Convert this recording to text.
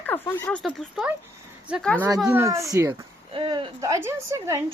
Он просто пустой. Заказывала. На один отсек. Один отсек, да.